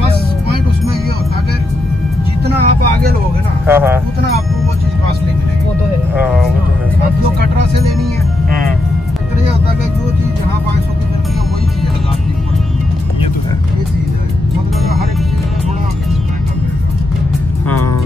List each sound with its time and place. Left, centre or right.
2.4 s vehicle: right
3.6 s speech: centre